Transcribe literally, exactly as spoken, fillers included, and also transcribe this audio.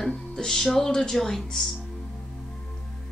The shoulder joints.